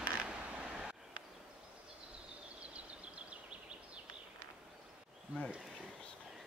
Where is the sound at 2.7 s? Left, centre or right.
Right.